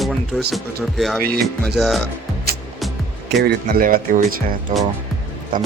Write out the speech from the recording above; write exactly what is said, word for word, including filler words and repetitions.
પણ જોઈ શકો છો કે આવી મજા કેવી રીતના લેવાતી હોય છે. તો તમે.